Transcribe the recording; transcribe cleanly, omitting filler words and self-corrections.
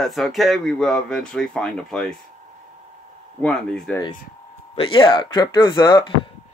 That's okay, we will eventually find a place. One of these days. But yeah, Krypto's up.